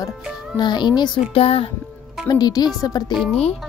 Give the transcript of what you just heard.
Nah, ini sudah mendidih seperti ini.